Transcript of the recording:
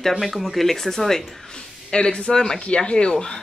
Quitarme como que el exceso de maquillaje o